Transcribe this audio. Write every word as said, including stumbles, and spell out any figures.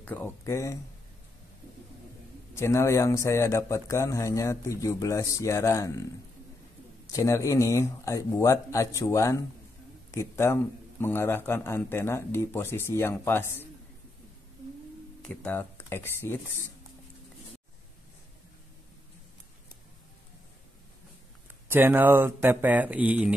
Ke oke. Channel yang saya dapatkan hanya tujuh belas siaran. Channel ini buat acuan kita mengarahkan antena di posisi yang pas. Kita exit. Channel T V R I ini.